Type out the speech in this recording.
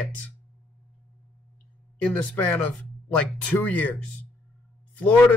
In the span of like 2 years. Florida.